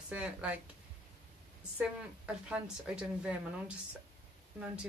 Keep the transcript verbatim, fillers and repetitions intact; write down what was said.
So, like, sim yr plant oedran fe, maen nhw'n just mewn.